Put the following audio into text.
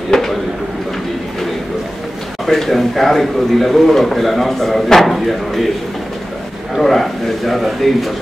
Quasi tutti i bambini che vengono. Questo è un carico di lavoro che la nostra radiologia non riesce a supportare. Allora già da tempo